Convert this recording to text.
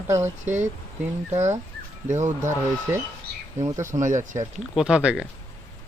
হচ্ছে তিনটা দেহ উদ্ধার হয়েছে এর মতো শোনা যাচ্ছে আর কি। কোথা থেকে?